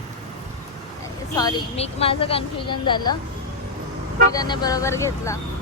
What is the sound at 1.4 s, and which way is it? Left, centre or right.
Speech, centre.